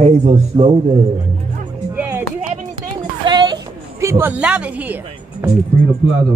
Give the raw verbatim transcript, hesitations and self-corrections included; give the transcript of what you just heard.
Hazel Snowden. Yeah, do you have anything to say? People love it here. Hey, Freedom Plaza.